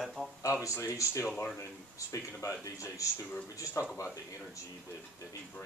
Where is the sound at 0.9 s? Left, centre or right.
Left.